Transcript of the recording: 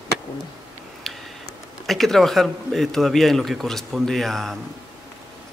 Hay que trabajar todavía en lo que corresponde a